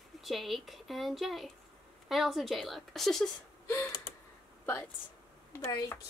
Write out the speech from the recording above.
Jake, and Jay. And also J-Look. But very